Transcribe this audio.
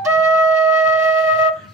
(no speech)